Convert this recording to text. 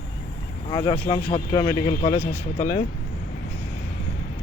আজ আসলাম Satkhira medical college হাসপাতালে।